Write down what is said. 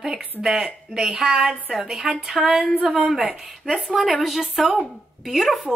Picks that they had. So they had tons of them, but this one, it was just so beautiful.